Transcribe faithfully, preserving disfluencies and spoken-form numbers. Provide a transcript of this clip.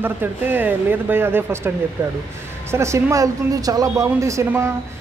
తిడితే లేదు భయ్ అదే ఫస్ట్ అని చెప్పాడు. సరే సినిమా వెళ్తుంది, చాలా బాగుంది సినిమా.